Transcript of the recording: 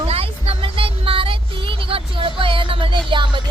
Guys, നമ്മൾ നെന്മാറ എത്തി. ഇനി കുറച്ചും കൂടെ പോയാൽ നമ്മൾ നെല്ലിയാമ്പതി.